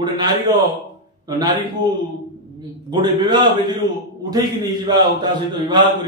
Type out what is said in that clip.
ଗୋଟେ ନାରୀକୁ ଗୋଟେ ବିବାହ ବେଦୀରୁ ଉଠେଇକି ନେଇଯିବା ଆଉ ତା ସହିତ ବିବାହ।